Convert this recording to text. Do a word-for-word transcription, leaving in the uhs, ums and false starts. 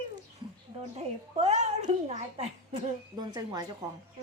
โดนเทเปิ้ลหงายแต่ โดนใจหัวเจ้าของ